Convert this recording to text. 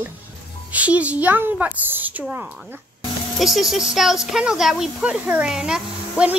She's young but strong. This is Estelle's kennel that we put her in when we